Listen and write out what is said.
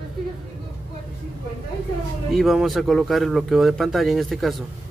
Y vamos a colocar el bloqueo de pantalla en este caso.